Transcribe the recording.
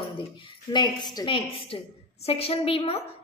ఉంది. Next section బీమా.